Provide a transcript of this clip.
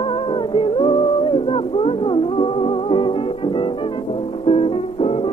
Nos abandonou.